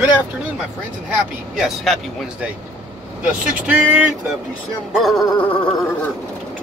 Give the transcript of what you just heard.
Good afternoon, my friends, and happy, yes, happy Wednesday, the 16th of December,